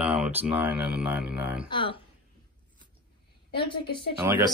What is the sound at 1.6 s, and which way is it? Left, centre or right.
Speech, centre.